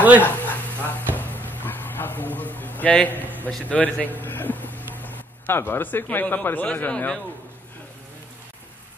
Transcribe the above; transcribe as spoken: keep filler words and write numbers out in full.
Oi. E aí, bastidores, hein? Agora eu sei como é que tá aparecendo a janela.